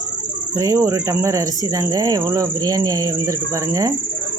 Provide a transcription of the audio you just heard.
ஒரே ஒரு டம்ளர் அரிசி தாங்க, எவ்வளோ பிரியாணி வந்திருக்கு பாருங்கள்.